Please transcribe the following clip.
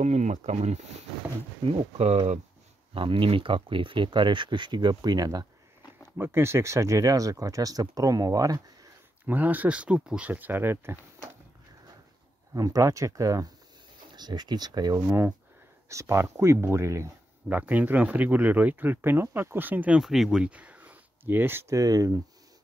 Mă, cam în... Nu că am nimic cu ei, fiecare își câștigă pâinea, dar mă, când se exagerează cu această promovare, mă lasă stupul să-ți arete. Îmi place că, să știți că eu nu spar cuiburile. Dacă intră în frigurile roitului, pe normal că o să intre în friguri. Este